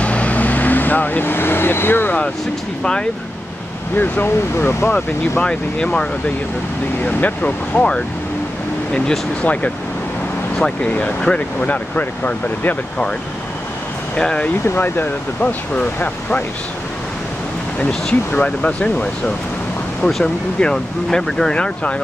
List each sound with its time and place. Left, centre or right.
0.0 s vehicle: left
2.8 s speech: centre
3.9 s speech: left
5.4 s speech: left
7.0 s speech: left
9.4 s speech: left
14.1 s speech: centre
14.8 s speech: left
18.4 s speech: left
20.5 s speech: centre